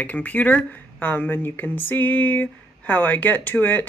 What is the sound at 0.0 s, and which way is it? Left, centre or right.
Speech, left.